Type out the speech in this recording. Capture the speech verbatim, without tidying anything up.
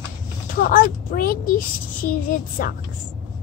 Put on brand new shoes and socks.